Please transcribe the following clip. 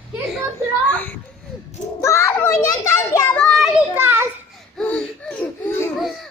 ¿Qué encontró? ¡Dos muñecas diabólicas!